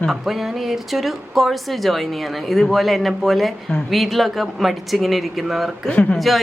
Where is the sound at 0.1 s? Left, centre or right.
Centre.